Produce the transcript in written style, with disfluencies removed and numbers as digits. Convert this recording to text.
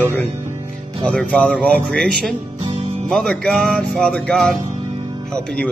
Children, Mother and Father of all creation, Mother God, Father God, helping you.